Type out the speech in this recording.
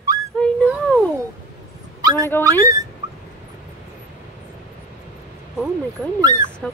I know. You want to go in? Oh my goodness, how